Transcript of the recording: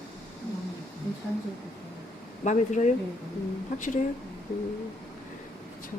너무 예뻐요. 자연스럽고 좋아요. 마음에 들어요? 네. 확실해요? 그쵸.